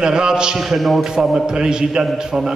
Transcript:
Generatiegenoot van de president van.